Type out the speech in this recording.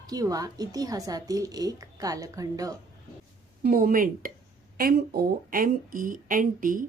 किंवा इतिहासातील एक कालखंड. Moment, MOMENT.